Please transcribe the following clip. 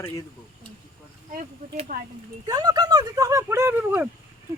কেন কেন দিতে হবে, পড়ে যাবি।